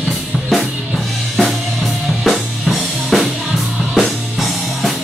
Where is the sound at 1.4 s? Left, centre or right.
Centre.